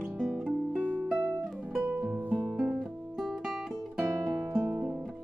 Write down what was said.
(no speech)